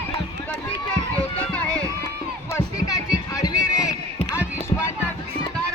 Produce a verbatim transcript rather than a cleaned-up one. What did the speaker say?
गतीचे द्योतक आहे. स्वस्तिकाची आडवी रेघ हा विश्वाचा विस्तार.